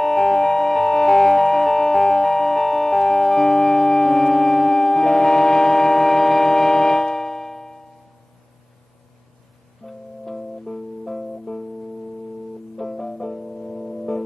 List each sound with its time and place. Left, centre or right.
0.0 s music: centre
9.8 s music: centre
12.7 s music: centre